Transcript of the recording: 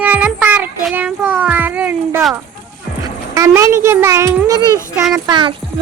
നിങ്ങളും പാർക്കിലും പോവാറുണ്ടോ? അമ്മ, എനിക്ക് ഭയങ്കര ഇഷ്ടമാണ് പാർക്കിൽ.